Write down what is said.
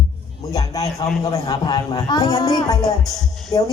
มึงอยากได้เขามึงก็ไปหาพานมา ถ้างั้นรีบไปเลย เดี๋ยว